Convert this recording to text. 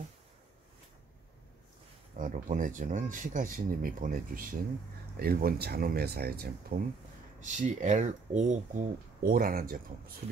로 보내주는 히가시님이 보내주신 일본 자눔회사의 제품 CL595라는 제품.